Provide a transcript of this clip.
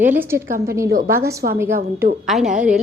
real estate కంపెనీలో భాగస్వామిగా ఉంటూ ఆయన రియల్